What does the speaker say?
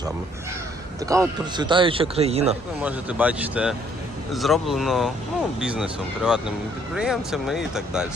Така от процвітаюча країна. Ви можете бачити, зроблено, ну, бізнесом, приватними підприємцями і так далі.